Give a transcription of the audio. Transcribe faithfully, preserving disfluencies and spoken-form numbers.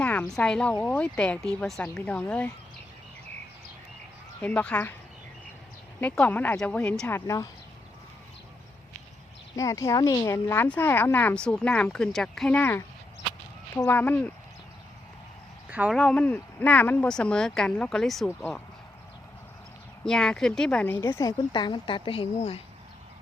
น้ำใส่เราโอ้ยแตกดีบ่สันพี่น้องเอ้ย เห็นบ่คะ ในกล่องมันอาจจะบ่เห็นชัดเนาะ เนี่ยแถวนี้เห็นร้านทรายเอาน้ำสูบน้ำขึ้นจากไร่นา เพราะว่ามัน เขาเรามันหน้ามันบ่เสมอกัน เราก็เลยสูบออก หญ้าขึ้นที่บ้านนี่เดี๋ยวใส่คุณตามันตัดไปให้งัว